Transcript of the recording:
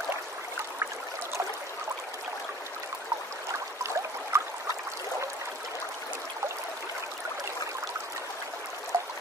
(no speech)